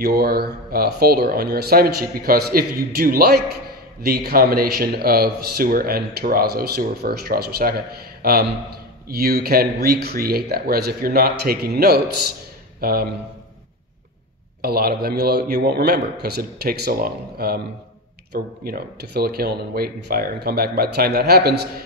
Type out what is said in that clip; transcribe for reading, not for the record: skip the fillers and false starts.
Your folder on your assignment sheet, because if you do like the combination of sewer and terrazzo, sewer first, terrazzo second, you can recreate that. Whereas if you're not taking notes, a lot of them you won't remember because it takes so long for, you know, to fill a kiln and wait and fire and come back. And by the time that happens,